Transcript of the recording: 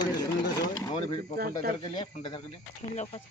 আমার ফোনটা ধর के लिए, ফোনটা ধর के लिए।